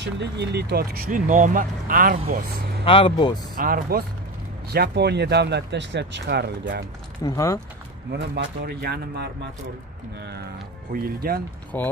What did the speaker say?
Yillik 50 ta kuchli, nomi Arbos. Arbos. Arbos Yaponiya davlatida ishlab chiqarilgan. Buni motori Yanmar motor qo'yilgan.